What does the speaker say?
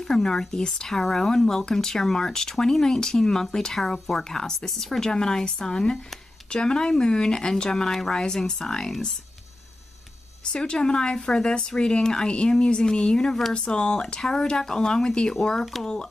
From Northeast Tarot, and welcome to your March 2019 monthly tarot forecast. This is for Gemini Sun, Gemini Moon, and Gemini Rising signs. So Gemini, for this reading, I am using the Universal Tarot deck along with the Oracle